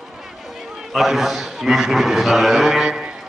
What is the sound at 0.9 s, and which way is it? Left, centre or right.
A man's voice, centre.